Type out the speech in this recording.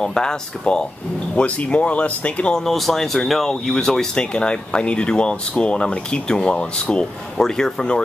In basketball. Was he more or less thinking along those lines, or no, he was always thinking, I need to do well in school and I'm going to keep doing well in school? Or to hear from